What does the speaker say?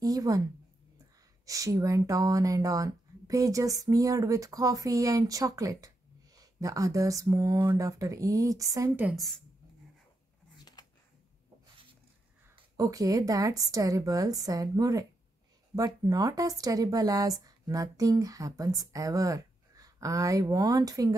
Even. She went on and on, pages smeared with coffee and chocolate. The others moaned after each sentence. "Okay, that's terrible," said Murray. "But not as terrible as nothing happens ever. I want finger.